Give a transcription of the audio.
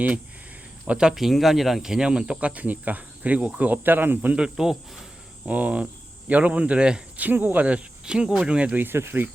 어차피 인간이란 개념은 똑같으니까. 그리고 그 업자라는 분들도 여러분들의 친구 중에도 있을 수 있고.